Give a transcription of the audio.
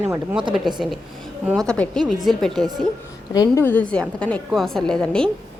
మూత పెట్టేసేయండి. మూత పెట్టి విజిల్ పెట్టేసి 2 విజిల్స్, అంతకన్నా ఎక్కువ అవసరం లేదండి.